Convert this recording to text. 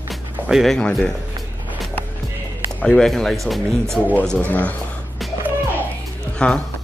Why you acting like that? Why you acting like so mean towards us now? Huh?